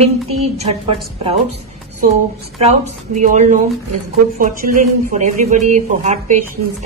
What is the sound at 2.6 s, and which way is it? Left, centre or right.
A woman's voice, centre.